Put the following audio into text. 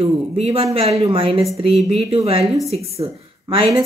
B1 value -3, B2 value 6. Minus.